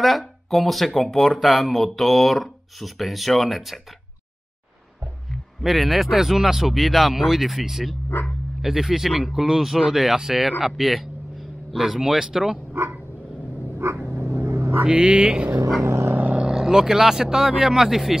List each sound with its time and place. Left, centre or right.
0.0 s speech: centre
5.6 s speech: centre
8.1 s speech: left
8.6 s speech: centre
13.8 s dog: right
14.3 s vehicle: right
14.9 s speech: centre
15.8 s dog: right
16.1 s vehicle: right
16.4 s speech: centre